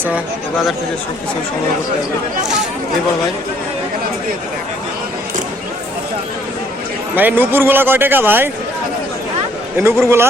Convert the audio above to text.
বাজার থেকে সব কিছু সংগ্রহ করতে হবে। এই বড় ভাই, ভাই নুপুর গুলা কয় টাকা ভাই? এই নুপুর গুলা?